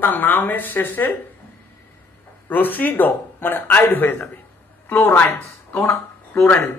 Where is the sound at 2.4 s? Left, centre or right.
Left.